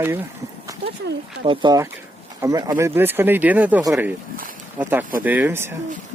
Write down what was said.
Точно не впаде. Отак. А ми близько не йдемо до гори. Отак подивимося.